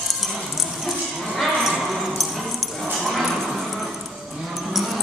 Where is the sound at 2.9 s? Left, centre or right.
Centre.